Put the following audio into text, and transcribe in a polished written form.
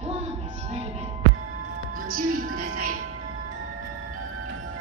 ドアが閉まります。ご注意ください。